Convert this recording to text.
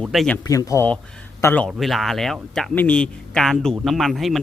ดได้อย่างเพียงพอตลอดเวลาแล้ว จะไม่มีการดูดน้ำมันให้มัน